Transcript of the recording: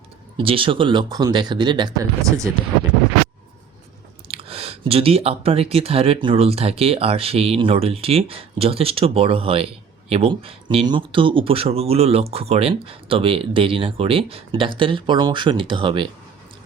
যে সকল লক্ষণ দেখা দিলে ডাক্তারের কাছে যেতে হবে। যদি আপনার একটি থাইরয়েড নডুল থাকে আর সেই নডুলটি যথেষ্ট বড় হয় এবং নিম্নোক্ত উপসর্গগুলো লক্ষ্য করেন, তবে দেরি না করে ডাক্তারের পরামর্শ নিতে হবে।